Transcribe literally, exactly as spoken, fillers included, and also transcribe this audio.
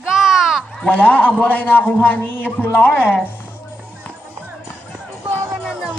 Ga! Wala, ang bola ay nakuha ni Flores. Kuha ka na naman.